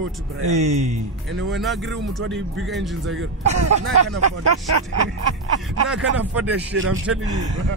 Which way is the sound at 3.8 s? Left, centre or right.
Right.